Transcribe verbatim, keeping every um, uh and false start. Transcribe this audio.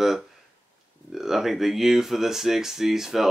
I think the youth of the sixties felt